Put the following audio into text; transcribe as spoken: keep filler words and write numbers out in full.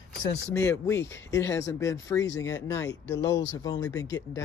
Since midweek, it hasn't been freezing at night. The lows have only been getting down.